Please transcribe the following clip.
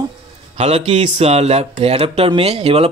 हालांकि इस एडाप्टर में ये वाला।